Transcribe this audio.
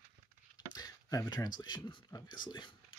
I have a translation, obviously.